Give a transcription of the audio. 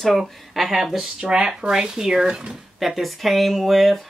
So I have the strap right here that this came with.